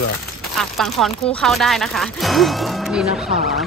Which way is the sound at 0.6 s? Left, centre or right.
Centre.